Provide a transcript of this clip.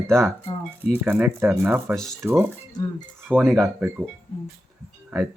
ಆಯಿತಾ? ಈ ಕನೆಕ್ಟರ್ನ ಫಸ್ಟು ಫೋನಿಗೆ ಹಾಕಬೇಕು, ಆಯಿತಾ?